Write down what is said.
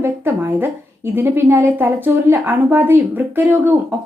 വ്യക്തമായത്. ഇതിന് പിന്നാലെ തലച്ചോറിലെ അണുബാധയും വൃക്കരോഗവും.